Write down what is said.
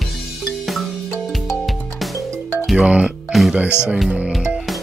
You need I say more?